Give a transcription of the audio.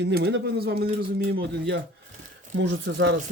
Не ми, напевно, з вами не розуміємо. Один я можу це зараз.